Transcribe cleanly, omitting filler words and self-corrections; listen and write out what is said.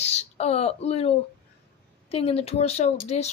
Little thing in the torso. This